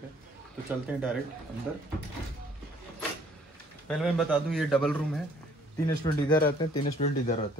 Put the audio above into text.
तो चलते हैं डायरेक्ट अंदर। पहले मैं बता दूं ये डबल रूम है, 3 स्टूडेंट इधर रहते हैं, 3 स्टूडेंट इधर रहते हैं।